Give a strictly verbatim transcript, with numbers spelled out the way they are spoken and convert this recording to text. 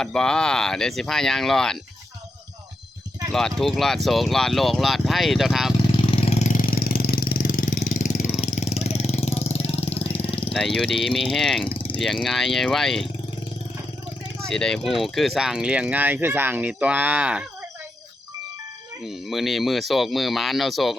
ดบ่เดี๋ยวสิพายางรอด รอดทุกข์รอดโศกรอดโลกรอดภัยเจ้าครับ อืม ได้อยู่ดีมีแห้งเลี้ยงง่ายใหญ่ไว้ สิได้ฮู้คือสร้างเลี้ยงง่ายคือสร้างนี่ตัว อืมมือนี้มือโศกมือหมานเอาโศก